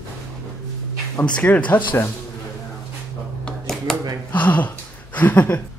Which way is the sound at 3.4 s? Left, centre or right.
Centre.